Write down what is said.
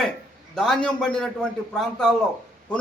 ధాన్యం పండినటువంటి ప్రాంతాల్లో.